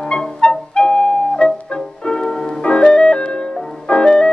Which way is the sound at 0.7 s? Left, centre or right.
Left.